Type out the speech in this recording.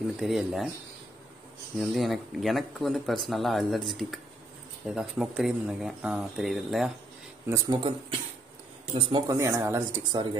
தெரியல. இது வந்து எனக்கு வந்து பர்சனலாக அலர்ஜிட்டிக். ஏதாவது ஸ்மோக் தெரியுதுன்னு நினைக்கிறேன். தெரியுது இல்லையா? இந்த ஸ்மோக் வந்து எனக்கு அலர்ஜிட்டிக். சாரி.